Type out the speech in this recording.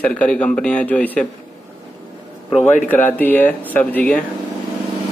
सरकारी कंपनी है जो इसे प्रोवाइड कराती है सब जगह।